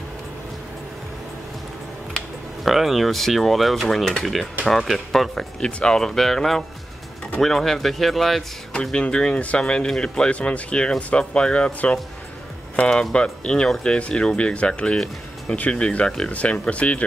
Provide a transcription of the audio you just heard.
And you see what else we need to do. Okay, perfect. It's out of there now. We don't have the headlights. We've been doing some engine replacements here and stuff like that, so but in your case it will be exactly, it should be exactly the same procedure.